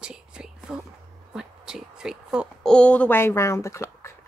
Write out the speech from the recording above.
2, 3, 4, 1, 2, 3, 4, all the way round the clock.